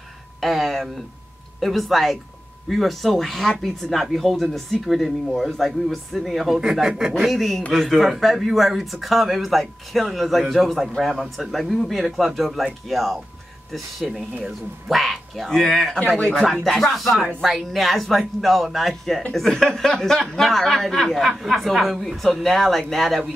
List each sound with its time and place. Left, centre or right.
0.4 s speech: centre
6.6 s speech: centre
7.2 s speech: centre
16.2 s speech: centre
16.6 s speech: centre